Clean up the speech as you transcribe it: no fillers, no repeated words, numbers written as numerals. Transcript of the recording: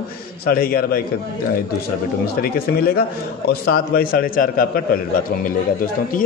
11.5 by का दूसरा bedroom इस तरीके से मिलेगा और 7 बाई 4.5 का आपका टॉयलेट बाथरूम मिलेगा दोस्तों। तो ये।